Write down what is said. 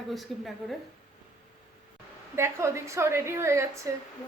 Skip না করে দেখো, দীক্ষাও রেডি হয়ে যাচ্ছে।